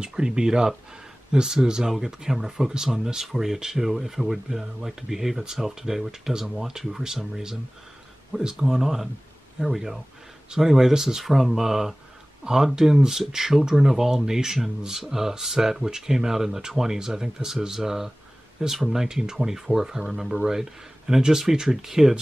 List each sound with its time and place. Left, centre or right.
0.0 s speech: centre